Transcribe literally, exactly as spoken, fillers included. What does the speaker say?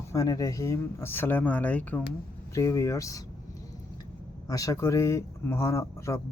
রহমান রহিম। আসসালামু আলাইকুম প্রিয় ভিউয়ার্স, আশা করি মহান রব।